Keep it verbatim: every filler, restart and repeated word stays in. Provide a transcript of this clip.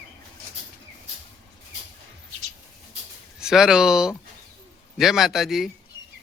સરો, જય માતાજી.